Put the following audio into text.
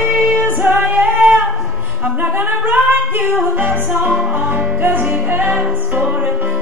Yes, I am. I'm not gonna write you a love song, 'cause you asked for it.